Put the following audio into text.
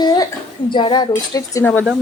যারা রোস্টেড চীনাবাদাম।